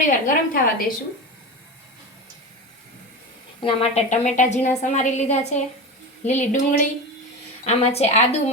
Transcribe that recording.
વાર ગરમ થવા દેશું. એના માટે ટમેટા ઝીણા સમારી લીધા છે, લીલી ડુંગળી, આમાં છે આદુ.